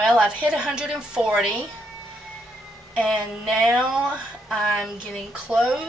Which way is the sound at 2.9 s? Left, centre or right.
Centre.